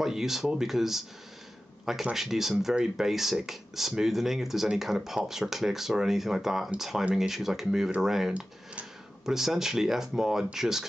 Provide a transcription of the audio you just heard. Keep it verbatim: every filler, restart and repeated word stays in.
Quite useful because I can actually do some very basic smoothening. If there's any kind of pops or clicks or anything like that and timing issues, I can move it around. But essentially, F mod just